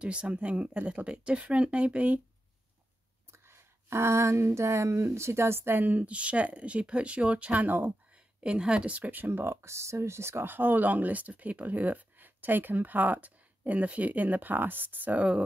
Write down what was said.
Do something a little bit different maybe. And she does then share, she puts your channel in her description box. So she's got a whole long list of people who have taken part in the past. So